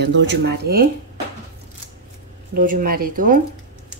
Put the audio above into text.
로즈마리도.